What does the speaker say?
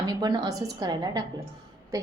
आम्ही पण असंच करायला टाकलं. तर.